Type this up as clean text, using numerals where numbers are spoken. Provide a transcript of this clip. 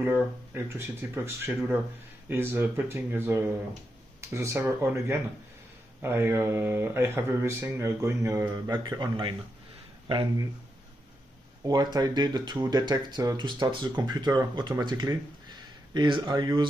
Electricity PLUX scheduler is putting the server on again, I have everything going back online. And what I did to detect to start the computer automatically is I use